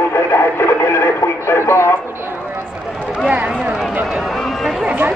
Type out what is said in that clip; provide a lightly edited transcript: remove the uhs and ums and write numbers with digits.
Take the headship at the end of this week so far. Yeah, I know.